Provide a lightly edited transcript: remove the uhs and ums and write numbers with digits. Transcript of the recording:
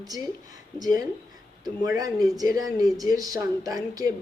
যে তোমরা নিজেরা নিজের সন্তানকে।